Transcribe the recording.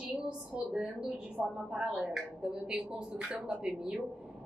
Rodando de forma paralela. Então eu tenho construção da P1000,